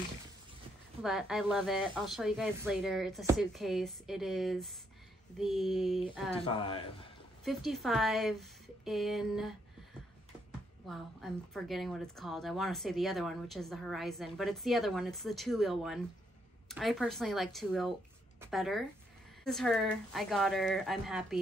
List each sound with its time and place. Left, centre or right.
1.0 s a woman's voice: centre
6.4 s speech: centre
7.4 s a woman's voice: centre
10.9 s a woman's voice: centre